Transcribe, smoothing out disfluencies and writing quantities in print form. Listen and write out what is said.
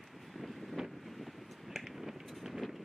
(no speech)